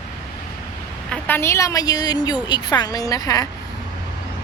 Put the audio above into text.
ตอนนี้เรามายืนอยู่อีกฝั่งหนึ่งนะคะ